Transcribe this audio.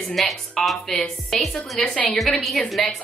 Next office. Basically, they're saying you're gonna be his next